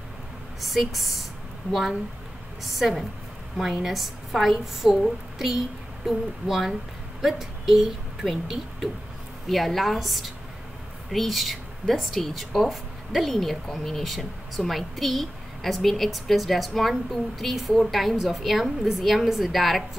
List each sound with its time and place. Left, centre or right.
0.6 s speech: centre
6.0 s a woman's voice: centre